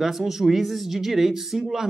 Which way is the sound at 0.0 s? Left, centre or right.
Centre.